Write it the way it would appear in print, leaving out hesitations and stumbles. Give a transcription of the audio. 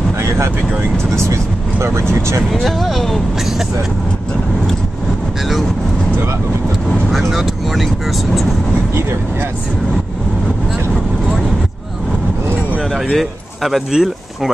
Are you happy going to the Swiss Barbecue Championship? No. Hello. Ça va? Oh putain. I'm not a morning person too. Either, yes. Not from the morning as well. On vient d'arriver à Wattwil. On va